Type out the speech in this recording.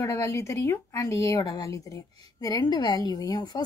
Value தெரியும் and ஏயோட value தெரியும். இந்த ரெண்டு வேல்யூவையும் ஃபர்ஸ்ட்.